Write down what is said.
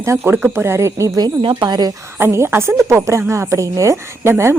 தான் கொடுக்க போறாரு, நீ வேணும்னா பாரு, அண்ணி அசந்து போறாங்க அப்படின்னு நம்ம.